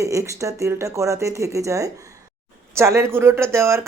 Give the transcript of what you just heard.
Extra তেলটা কড়াতে থেকে যায়। চালের গুঁড়োটা দেওয়ার।